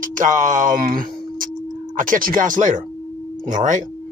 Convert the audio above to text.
I'll catch you guys later. All right.